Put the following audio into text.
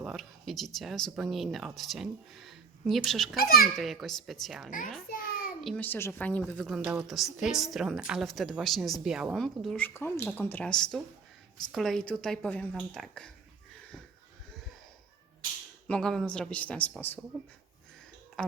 Kolor, widzicie, zupełnie inny odcień. Nie przeszkadza mi to jakoś specjalnie i myślę, że fajnie by wyglądało to z tej strony, ale wtedy właśnie z białą poduszką dla kontrastu. Z kolei tutaj powiem Wam tak. Mogłabym zrobić w ten sposób.